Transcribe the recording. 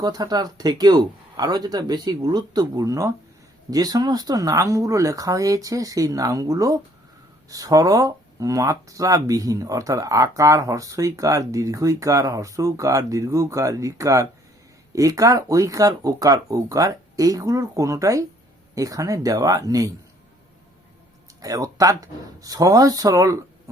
কথাটার থেকেও আরও যেটা বেশি গুরুত্বপূর্ণ, যে সমস্ত নামগুলো লেখা হয়েছে সেই নামগুলো স্বর মাত্রাবিহীন, অর্থাৎ আকার, হর্ষইকার, দীর্ঘইকার, হর্ষৌকার, দীর্ঘকার, ঋকার, একার, ঐকার, ওকার, ঔকার, এইগুলোর কোনোটাই এখানে দেওয়া নেই। অর্থাৎ সহজ সরল।